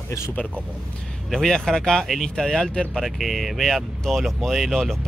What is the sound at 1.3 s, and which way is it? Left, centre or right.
Speech, centre.